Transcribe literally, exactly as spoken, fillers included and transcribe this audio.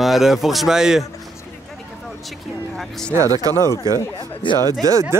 Maar uh, volgens mij... Uh... Ik heb wel een chickie aan de haak gestaan. Ja, dat kan ook, hè? Ja, de,